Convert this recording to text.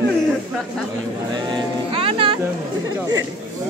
ဂုဏ်ယူပါတယ်။ အာနာ။